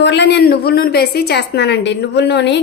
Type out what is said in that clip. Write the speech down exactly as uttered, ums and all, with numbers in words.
కూరలో నేను నువ్వుల నూనె వేసి చేస్తున్నానండి. నువ్వుల నూనె.